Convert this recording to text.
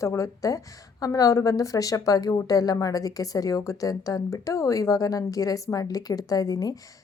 ತೊಗೊಳುತ್ತೆ. ಆಮೇಲೆ ಅವರು ಬಂದು ಫ್ರೆಶ್ ಅಪ್ ಆಗಿ ಊಟ ಎಲ್ಲ ಮಾಡೋದಕ್ಕೆ ಸರಿ ಹೋಗುತ್ತೆ ಅಂತ ಅಂದ್ಬಿಟ್ಟು ಇವಾಗ ನಾನು ಗೀ ರೈಸ್ ಮಾಡಲಿಕ್ಕೆ ಇಡ್ತಾಯಿದ್ದೀನಿ.